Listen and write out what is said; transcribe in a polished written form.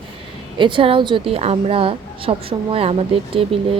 এছাড়াও যদি আমরা সবসময় আমাদের টেবিলে।